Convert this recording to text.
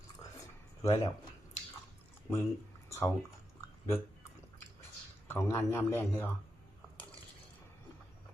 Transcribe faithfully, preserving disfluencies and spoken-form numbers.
สวยแล้ว มึงเขา ดึก เขางานย่ำแรงให้เรา